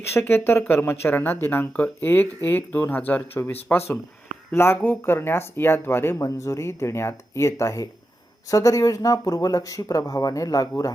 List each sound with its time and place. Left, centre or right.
0.1 s speech: left